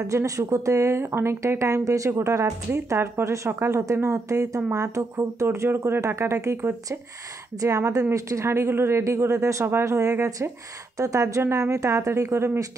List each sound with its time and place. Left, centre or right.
0.0 s speech: right
2.0 s speech: right
5.9 s speech: right
7.6 s a woman's voice: right
10.1 s speech: right
11.0 s a woman's voice: right